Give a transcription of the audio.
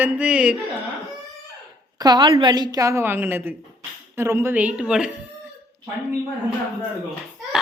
வந்து கால் வலிக்காக வாங்கினது. ரொம்ப வெயிட் போட. பண்ணி மாதிரி இருந்தா அப்படிதான் இருக்கும்.